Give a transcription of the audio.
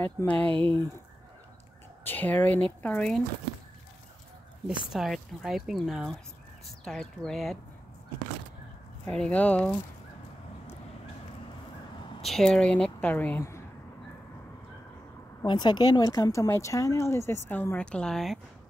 At my cherry nectarine, they start ripening now. Start red. There you go. Cherry nectarine. Once again, welcome to my channel. This is Elmer Clark.